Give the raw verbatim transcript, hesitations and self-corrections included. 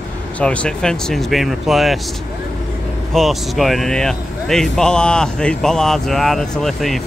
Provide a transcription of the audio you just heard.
So obviously fencing's being replaced, post is going in here. These bollard, these bollards are harder to lift than you